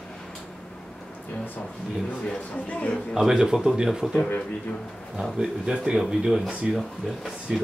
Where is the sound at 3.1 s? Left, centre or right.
Centre.